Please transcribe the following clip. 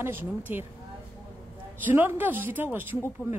Ane zvinomutera zvinonge zvichitaurwa zvichingopomerwa.